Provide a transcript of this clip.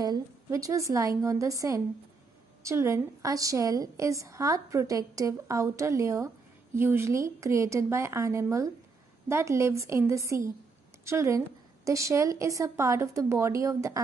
Which was lying on the sand. Children, a shell is hard protective outer layer usually created by animal that lives in the sea. Children, the shell is a part of the body of the